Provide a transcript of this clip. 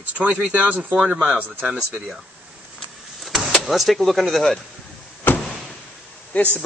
It's 23,400 miles at the time of this video. Now let's take a look under the hood. This